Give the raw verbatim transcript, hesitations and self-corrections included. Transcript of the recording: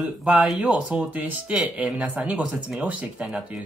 場合を想定して、えー、皆さんにご説明をしていきたいなという。